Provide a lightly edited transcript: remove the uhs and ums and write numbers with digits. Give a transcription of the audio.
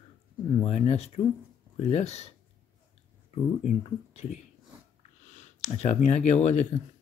Minus 2 plus 2 into 3। अच्छा, अब यहाँ क्या हुआ देखें।